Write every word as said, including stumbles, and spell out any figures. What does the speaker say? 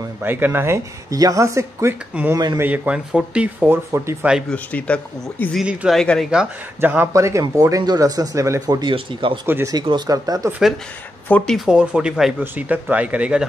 By करना है। यहाँ से क्विक मूवमेंट में ये coin forty four forty five U S D तक इजीली ट्राई करेगा, जहां पर एक इंपॉर्टेंट जो रेजिस्टेंस लेवल है forty U S D का, उसको जैसे ही क्रॉस करता है तो फिर forty four forty five U S D तक ट्राई करेगा।